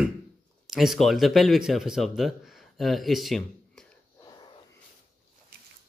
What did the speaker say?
is called the pelvic surface of the ischium.